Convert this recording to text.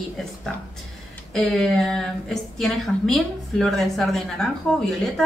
Está. Tiene jazmín, flor de azahar de naranjo, violeta.